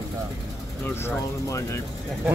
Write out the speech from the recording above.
No Sean in my name.